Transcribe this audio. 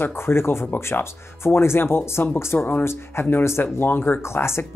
Are critical for bookshops. For one example, some bookstore owners have noticed that longer classic